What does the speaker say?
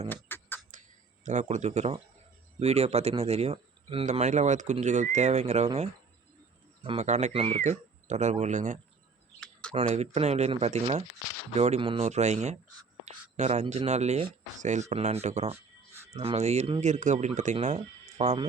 இதெல்லாம் கொடுத்துருக்குறோம். வீடியோ பார்த்திங்கன்னா தெரியும். இந்த மணிலா வாத்து குஞ்சுகள் தேவைங்கிறவங்க நம்ம கான்டாக்ட் நம்பருக்கு தொடர்பு கொள்ளுங்க. என்னுடைய விற்பனை விலைன்னு பார்த்தீங்கன்னா ஜோடி 300 ரூபாய்ங்க. இன்னொரு 5 நாள்லேயே சேல் பண்ணலான்ட்டு இருக்கிறோம். நம்ம அது எங்கே இருக்குது அப்படின்னு பார்த்தீங்கன்னா ஃபார்மு.